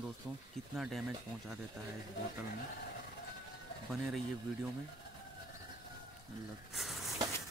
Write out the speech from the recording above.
दोस्तों कितना डैमेज पहुंचा देता है इस बोतल में। बने रहिए वीडियो में।